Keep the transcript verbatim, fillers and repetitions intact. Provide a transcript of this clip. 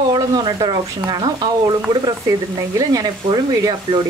All എന്ന് പറഞ്ഞിട്ടൊരു option കാണാം. ആ ഓളും കൂടി പ്രസ് ചെയ്തിട്ടുണ്ടെങ്കിൽ ഞാൻ എപ്പോഴും വീഡിയോ അപ്ലോഡ്